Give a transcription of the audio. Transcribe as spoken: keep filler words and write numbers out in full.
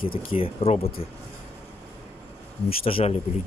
Такие роботы уничтожали бы людей.